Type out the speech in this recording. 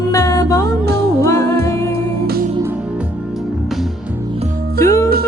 Never know why.